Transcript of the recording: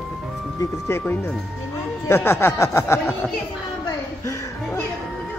Pergi kecil kau inang.